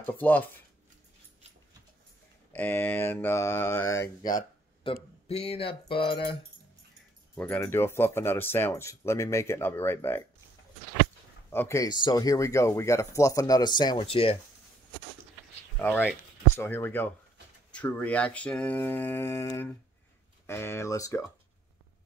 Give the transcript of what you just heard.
The fluff. And I got the peanut butter. We're going to do a Fluffernutter sandwich. Let me make it and I'll be right back. Okay, so here we go. We got a Fluffernutter sandwich, yeah. All right, so here we go. True reaction. And let's go.